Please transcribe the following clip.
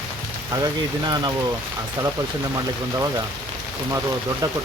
ಹಾಗಾಗಿ ಈ ದಿನ ನಾವು ಆ ಸ್ಥಳ ಪರಿಶೀಲನೆ ಮಾಡಲಿಕ್ಕೆ ಬಂದವಾಗ ಸುಮಾರು ದೊಡ್ಡ.